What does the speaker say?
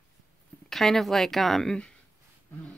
Kind of like